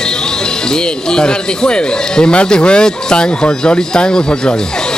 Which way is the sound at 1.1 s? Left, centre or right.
Left.